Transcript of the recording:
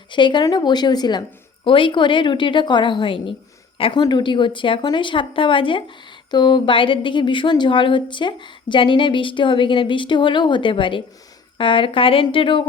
সেই কারণে বসেও ছিলাম। ওই করে রুটিটা করা হয়নি, এখন রুটি করছি। এখন ওই 7টা বাজে। তো বাইরের দিকে ভীষণ ঝড় হচ্ছে, জানি না বৃষ্টি হবে কিনা, বৃষ্টি হলেও হতে পারে। আর কারেন্টেরও।